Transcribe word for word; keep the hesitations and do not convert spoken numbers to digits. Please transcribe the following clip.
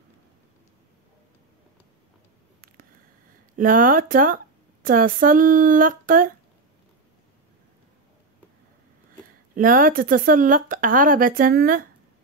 لا تتسلق لا تتسلق عربة.